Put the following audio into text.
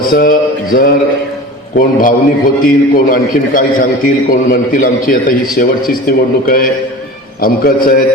असं जर कोण भावनिक होतील, कोण आणखीन काही सांगतील, कोण म्हणतील आमची आता ही शेवटचीच निवडणूक आहे, अमकच आहे.